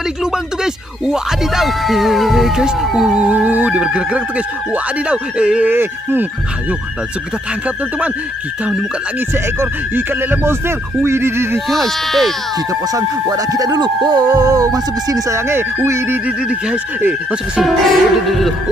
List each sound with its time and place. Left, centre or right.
1.0 s speech: centre
3.3 s speech: right
5.7 s speech: right
9.6 s speech: right
11.7 s speech: centre
12.9 s music: right
15.3 s speech: right
17.6 s speech: centre